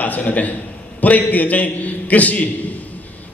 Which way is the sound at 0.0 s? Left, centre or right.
Left.